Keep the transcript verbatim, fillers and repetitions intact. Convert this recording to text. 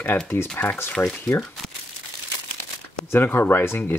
At these packs right here. Zendikar Rising.